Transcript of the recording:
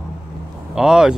아,